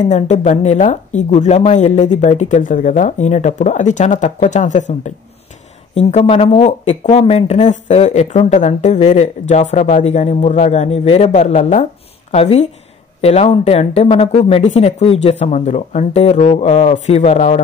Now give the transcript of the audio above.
ఏంటంటే బన్నీలా ఈ గుడ్లమ్మ వెళ్ళేది బయటికి వెళ్తుంది కదా ఈనేటప్పుడు, అది చాలా తక్కువ ఛాన్సెస్ ఉంటాయి. ఇంకా మనము ఎక్కువ మెయింటెనెన్స్ ఎట్లుంటుంది అంటే వేరే జాఫరాబాదీ కానీ ముర్రా కానీ వేరే బర్లల్లో అవి ఎలా ఉంటాయి అంటే మనకు మెడిసిన్ ఎక్కువ యూజ్ చేస్తాం అందులో. అంటే ఫీవర్ రావడం.